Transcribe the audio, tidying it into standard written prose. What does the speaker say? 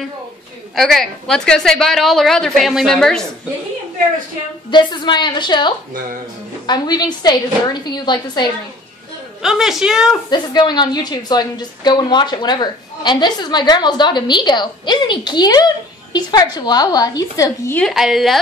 Okay, let's go say bye to all our other family members. Did he embarrass him? This is my Aunt Michelle. No. I'm leaving state. Is there anything you'd like to say to me? I miss you! This is going on YouTube, so I can just go and watch it whenever. And this is my grandma's dog, Amigo. Isn't he cute? He's part Chihuahua. He's so cute. I love